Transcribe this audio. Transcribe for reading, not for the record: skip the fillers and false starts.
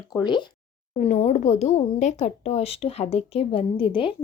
ನೀವು ನೋಡ್ಬೋದು, ಉಂಡೆ ಕಟ್ಟೋ ಅಷ್ಟು ಹದಕ್ಕೆ ಬಂದಿದೆ.